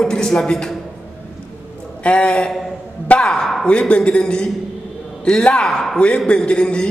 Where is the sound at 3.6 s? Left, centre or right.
Left.